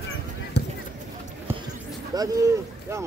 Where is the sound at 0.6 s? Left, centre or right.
Left.